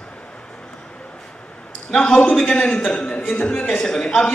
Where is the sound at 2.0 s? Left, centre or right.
Centre.